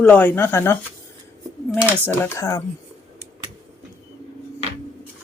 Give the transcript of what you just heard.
ลอยเนาะค่ะเนาะ แม่สารคาม